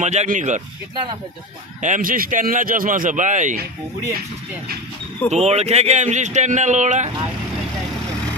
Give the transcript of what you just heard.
મજાક નહીં કર. કેટલા ના છે ચશ્મા? એમસી સ્ટેન્ડ ના ચશ્મા છે ભાઈ. બોબડી MC stand. તું ઓળખે કે એમસી સ્ટેન્ડ ના લોડા?